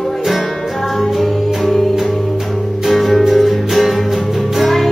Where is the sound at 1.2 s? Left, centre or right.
Centre.